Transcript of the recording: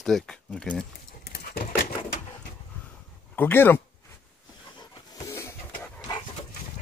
Stick. Okay. Go get him.